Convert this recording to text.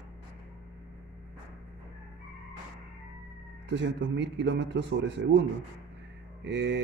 300.000 kilómetros sobre segundo.